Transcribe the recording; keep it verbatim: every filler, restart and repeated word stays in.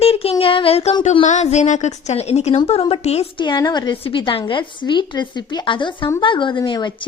எப்படி இருக்கீங்க? Welcome to மா ஜேனா குக்ஸ் சேனல். இன்னைக்கு ரொம்ப ரொம்ப டேஸ்டியான ஒரு ரெசிபி தாங்க, ஸ்வீட் ரெசிபி. அதுவும் சம்பா கோதுமையை வச்சு.